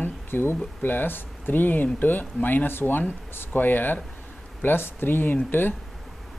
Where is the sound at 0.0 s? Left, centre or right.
Left.